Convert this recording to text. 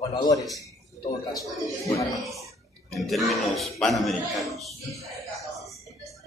Evaluadores, en todo caso. Bueno, en términos panamericanos.